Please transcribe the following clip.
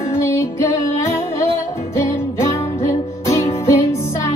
Only girl I loved and drowned her deep inside.